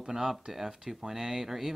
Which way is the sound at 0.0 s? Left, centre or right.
Centre.